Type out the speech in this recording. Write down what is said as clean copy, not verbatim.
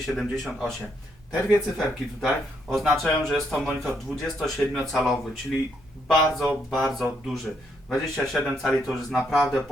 78. Te dwie cyferki tutaj oznaczają, że jest to monitor 27-calowy, czyli bardzo, bardzo duży. 27 cali to już jest naprawdę.